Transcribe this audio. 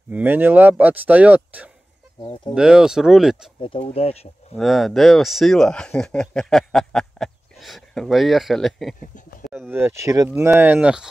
Менелаб отстает. Деус рулит. Это удача. Да, Деус сила. Поехали. Очередная.